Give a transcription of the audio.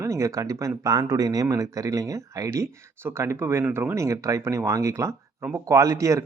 நீங்கள் கண்டிப்பாக இந்த பிளான்ட்டுடைய நேம் எனக்கு தெரியலைங்க, ஐடி. ஸோ கண்டிப்பாக வேணுன்றவங்க நீங்கள் ட்ரை பண்ணி வாங்கிக்கலாம். ரொம்ப குவாலிட்டியாக இருக்குது.